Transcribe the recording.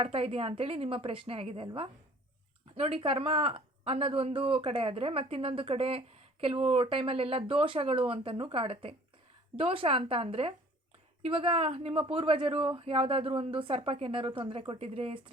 ಕಾಡ್ತಾ ಇದೆಯಾ ಅಂತೇಳಿ ನಿಮ್ಮ ಪ್ರಶ್ನೆ ಆಗಿದೆ ಅಲ್ವಾ? ನೋಡಿ, ಕರ್ಮ ಅನ್ನೋದು ಒಂದು ಕಡೆ ಆದರೆ ಮತ್ತಿನ್ನೊಂದು ಕಡೆ ಕೆಲವು ಟೈಮಲ್ಲೆಲ್ಲ ದೋಷಗಳು ಅಂತಲೂ ಕಾಡುತ್ತೆ. ದೋಷ ಅಂತ ಅಂದರೆ ಇವಾಗ ನಿಮ್ಮ ಪೂರ್ವಜರು ಯಾವುದಾದ್ರೂ ಒಂದು ಸರ್ಪಕ್ಕೆ ಏನಾದ್ರು ತೊಂದರೆ ಕೊಟ್ಟಿದ್ರೆ, ಸ್ತ್ರೀ.